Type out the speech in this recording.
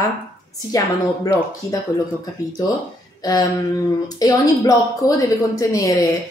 Si chiamano blocchi, da quello che ho capito, e ogni blocco deve contenere